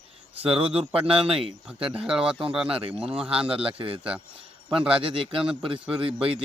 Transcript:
सर्वदूर पडणार नाही, फक्त ढगाळ वातावरण राहणार आहे, म्हणून हा अंदाज लक्षात घ्यायचा. पण राज्यात एकंदर परिस्थिती बघितली.